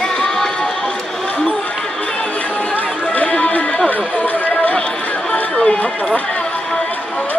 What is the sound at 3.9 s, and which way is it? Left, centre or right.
Speech, left.